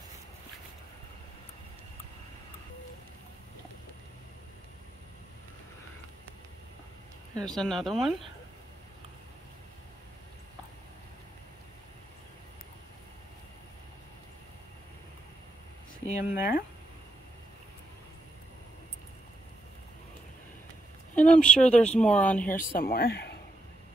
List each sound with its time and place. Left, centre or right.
7.3 s speech: centre
16.1 s speech: left
21.1 s speech: centre
22.6 s speech: left